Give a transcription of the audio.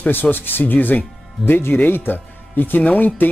Pessoas que se dizem de direita e que não entendem.